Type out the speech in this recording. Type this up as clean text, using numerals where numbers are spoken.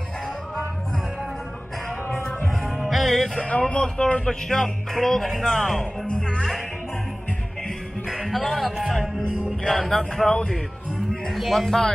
Hey, it's almost all the shop closed now. A lot of Yeah, not crowded. Yes. What time?